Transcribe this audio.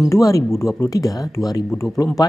2023-2024.